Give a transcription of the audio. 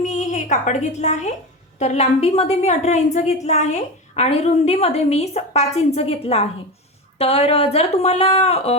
मी हे कापड घेतलं आहे. तर लांबीमध्ये मी 18 इंच घेतलं आहे आणि रुंदीमध्ये मी 5 इंच घेतला आहे. तर जर तुम्हाला